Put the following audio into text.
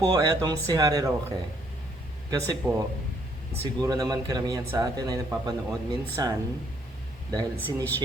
Po etong si Harry Roque. Kasi po, siguro naman karamihan sa atin ay napapanood minsan dahil sinishare.